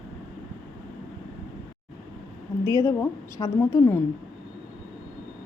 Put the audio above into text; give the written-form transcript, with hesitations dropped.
দিয়ে দেবো স্বাদ মতো নুন।